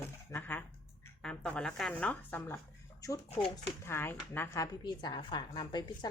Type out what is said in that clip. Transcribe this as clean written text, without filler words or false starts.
นะคะ ตามต่อแล้วกันเนาะสำหรับชุดโค้งสุดท้ายนะคะ พี่ๆจ๋าฝากนำไปพิจาร